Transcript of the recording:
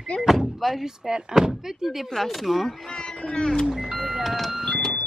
On va juste faire un petit déplacement.